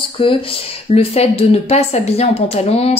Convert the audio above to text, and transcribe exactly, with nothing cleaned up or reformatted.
Que le fait de ne pas s'habiller en pantalon,